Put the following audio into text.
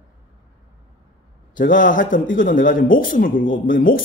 제가 하여튼 이거는 내가 지금 목숨을 걸고.